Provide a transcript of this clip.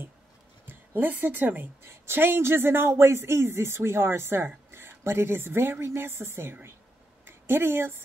Listen to me. Change isn't always easy, sweetheart, sir, but it is very necessary. It is.